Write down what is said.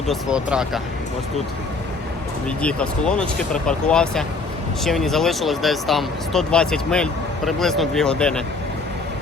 До свого трака. Ось тут від'їхав з колоночки, припаркувався. Ще мені залишилось десь там 120 миль, приблизно 2 години.